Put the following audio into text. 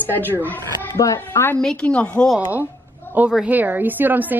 Bedroom, but I'm making a hole over here. You see what I'm saying?